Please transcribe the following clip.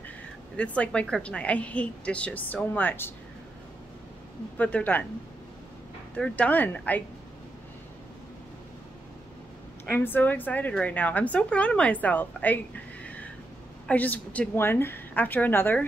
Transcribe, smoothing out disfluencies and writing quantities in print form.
It's like my kryptonite. I hate dishes so much, but they're done. They're done. I'm so excited right now. I'm so proud of myself. I just did one after another.